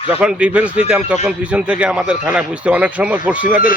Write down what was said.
যখন ডিফেন্স নিতাম তখন পিছন থেকে আমাদের খানা পুষতে অনেক সময় পশ্চিমাদের।